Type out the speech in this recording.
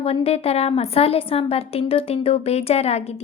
ಒಂದೇ ಥರ ಮಸಾಲೆ ಸಾಂಬಾರು ತಿಂದು ತಿಂದು ಬೇಜಾರಾಗಿದೆ.